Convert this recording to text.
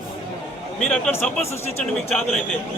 మీరు అక్కడ సంపద సృష్టించండి మీకు చేతనైతే.